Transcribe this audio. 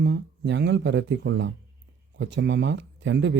ഞങ്ങൾ പരത്തിക്കൊള്ളാം. കൊച്ചമ്മമാർ രണ്ടുപേരും.